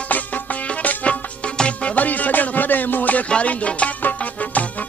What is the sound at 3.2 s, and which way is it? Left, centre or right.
Music, left.